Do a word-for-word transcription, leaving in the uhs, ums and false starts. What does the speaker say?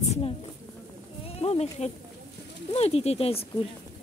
მომეხელ. მოდი დედას გული.